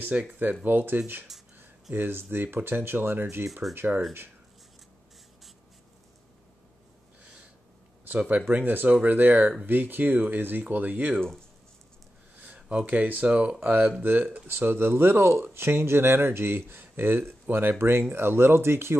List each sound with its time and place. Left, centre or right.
0.0 s speech: right
0.7 s speech: right
8.3 s speech: right
11.1 s speech: centre
12.4 s speech: right
14.5 s speech: right